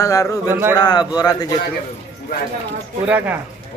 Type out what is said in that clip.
ଗାଁରୁ ବେଲପଡ଼ା ବରାତି ଯାଇଥିଲୁ। ପୁରା ଗାଁ।